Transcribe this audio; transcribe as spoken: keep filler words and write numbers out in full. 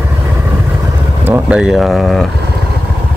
Đó, đây uh,